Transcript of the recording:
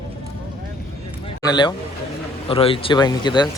रोहितची बहिणी तिथं.